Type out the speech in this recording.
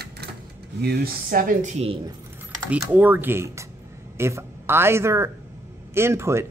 Use 17, the OR gate. If either input